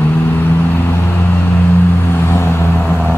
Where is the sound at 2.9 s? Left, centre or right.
Centre.